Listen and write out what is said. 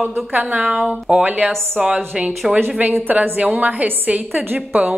Do canal. Olha só, gente, hoje venho trazer uma receita de pão.